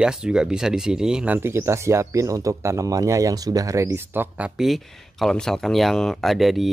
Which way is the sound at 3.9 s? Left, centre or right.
Right.